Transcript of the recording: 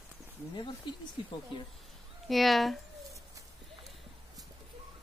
We never feed these people here. Yeah.